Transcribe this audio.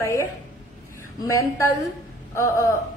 មិនមែនទៅ។